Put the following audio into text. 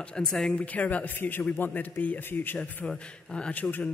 And saying we care about the future, we want there to be a future for our children.